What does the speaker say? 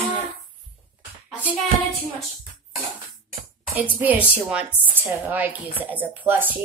I think I added too much. It's because she wants to, like, use it as a plushie.